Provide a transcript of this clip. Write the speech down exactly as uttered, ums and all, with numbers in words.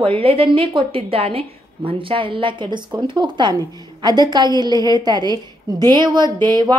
ಒಳ್ಳೆಯದನ್ನೇ ಕೊಟ್ಟಿದ್ದಾನೆ, ಮನುಷ್ಯ ಎಲ್ಲ ಕೆಡಿಸ್ಕೊಂತ ಹೋಗ್ತಾನೆ. ಅದಕ್ಕಾಗಿ ಇಲ್ಲಿ ಹೇಳ್ತಾರೆ, ದೇವ ದೇವ.